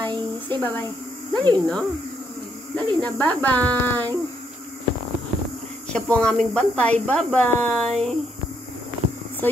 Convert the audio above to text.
Say bye-bye. Dali na. Dali na. Bye-bye. Siya po ang aming bantay. Bye-bye.